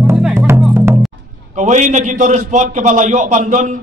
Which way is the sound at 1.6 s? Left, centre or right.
Right.